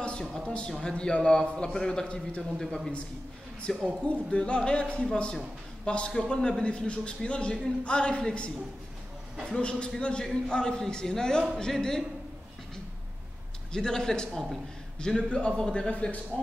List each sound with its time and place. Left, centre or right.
0.5 s a man's voice: centre
2.6 s a man's voice: centre
4.0 s a man's voice: centre
9.5 s a man's voice: centre
13.7 s a man's voice: centre